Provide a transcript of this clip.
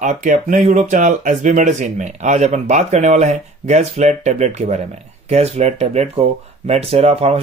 आपके अपने YouTube channel SB medicine में। आज अपन बात करने वाले हैं gas flat tablet के बारे में। Gas flat tablet को मेडसेरा।